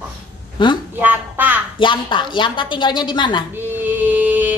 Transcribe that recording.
Hmm? Yanta. Yanta. Yanta tinggalnya di mana? Di